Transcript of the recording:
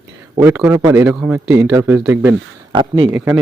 Wait করার পর এরকম একটি ইন্টারফেস দেখবেন। আপনি এখানে।